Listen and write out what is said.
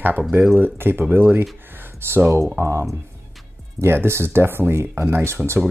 capability. So yeah, this is definitely a nice one. So we're